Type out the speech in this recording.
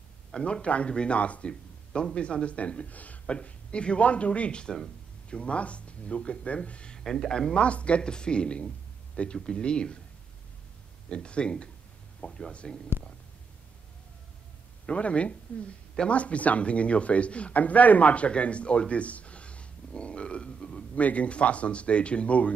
I'm not trying to be nasty. Don't misunderstand me. But if you want to reach them, you must look at them, and I must get the feeling that you believe and think what you are singing about. You know what I mean? There must be something in your face. I'm very much against all this making fuss on stage and moving.